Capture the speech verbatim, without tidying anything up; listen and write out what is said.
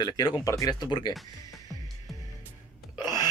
Les quiero compartir esto porque...